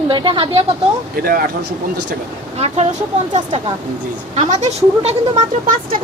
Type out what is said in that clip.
এটা হাদিয়া কত? এটা 1850 টাকা। 1850 টাকা। জি। আমাদের শুরুটা কিন্তু মাত্র 5 টাকা।